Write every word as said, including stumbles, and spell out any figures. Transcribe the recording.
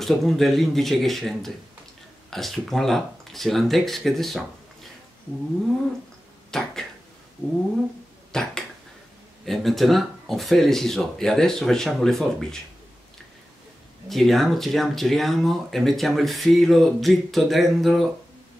Questo punto è l'indice che scende. À ce point-là, c'est l'index qui descend. Ouh, tac, ouh, tac. Et maintenant, on fait les ciseaux. E adesso facciamo le forbici. Tiriamo, tiriamo, tiriamo e mettiamo il filo dritto dentro.